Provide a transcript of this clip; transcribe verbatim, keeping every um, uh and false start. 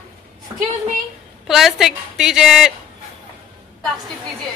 Excuse me. Plastic D J. Plastic D J.